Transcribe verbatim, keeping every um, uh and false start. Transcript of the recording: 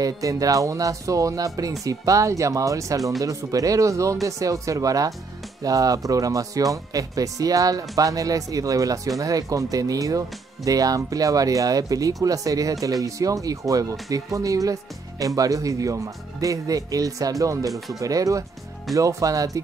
Tendrá una zona principal llamado el Salón de los Superhéroes, donde se observará la programación especial, paneles y revelaciones de contenido de amplia variedad de películas, series de televisión y juegos disponibles en varios idiomas. Desde el Salón de los Superhéroes, los fanáticos